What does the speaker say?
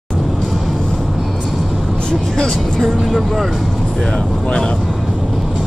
Just poo in the road. Yeah, why not?